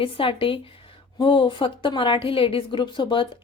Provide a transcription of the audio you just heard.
साठी. हो, फक्त मराठी लेडीज ग्रुपसोबत.